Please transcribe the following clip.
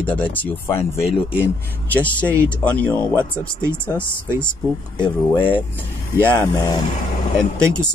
That you find value in, just share it on your WhatsApp status, Facebook, everywhere. Yeah, man. And thank you.